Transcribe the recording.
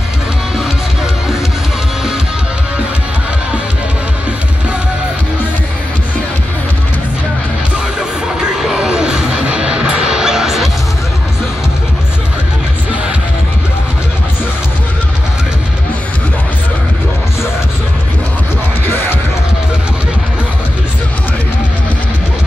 Time to fucking move!